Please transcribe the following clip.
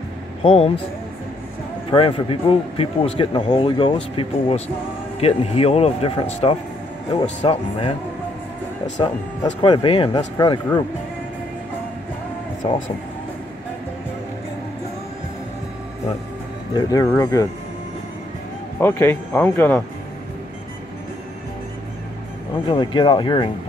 homes, praying for people. People was getting the Holy Ghost. People was getting healed of different stuff. It was something, man. That's something. That's quite a band. That's quite a group. That's awesome. But they're real good. Okay, I'm gonna get out here and